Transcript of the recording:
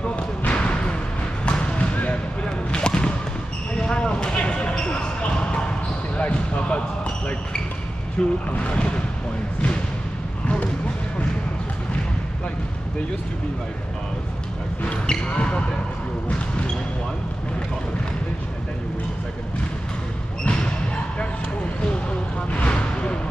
Dropped them 11. 11. China was Like, but like two consecutive points. Oh, you dropped consecutive points. Like they used to be like 0-0, but then if you win one, you got advantage, and then you win the second point. That's all time.